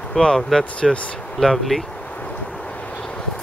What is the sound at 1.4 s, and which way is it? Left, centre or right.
Speech, centre.